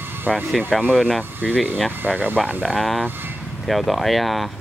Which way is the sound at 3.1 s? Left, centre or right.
Right.